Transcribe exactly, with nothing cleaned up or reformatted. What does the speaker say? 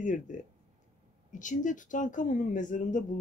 İçinde Tutankamon'un mezarında.